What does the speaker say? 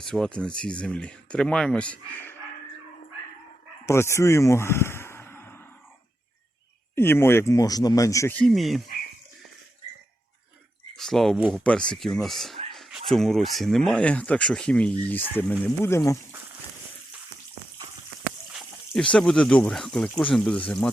Працювати на цій землі. Тримаємось, працюємо, їмо як можна менше хімії. Слава Богу, персиків у нас в цьому році немає, так що хімії їсти ми не будемо. І все буде добре, коли кожен буде займатися.